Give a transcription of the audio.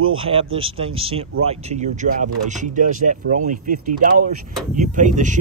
We'll have this thing sent right to your driveway. She does that for only $50. You pay the